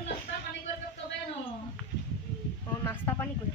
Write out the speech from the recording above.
ও নাস্তা পানি।